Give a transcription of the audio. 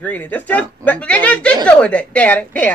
Just do it, Daddy.